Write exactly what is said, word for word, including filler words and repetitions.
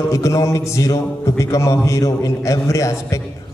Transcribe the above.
Economic zero to become a hero in every aspect.